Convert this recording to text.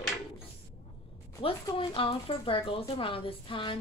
What's going on for Virgos around this time?